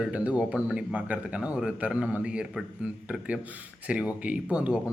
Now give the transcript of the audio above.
வந்து ஓப்பன் பண்ணி பார்க்கறதுக்கான ஒரு தருணம் வந்து ஏற்பட்டுருக்கு. சரி, ஓகே, இப்போ வந்து ஓப்பன்.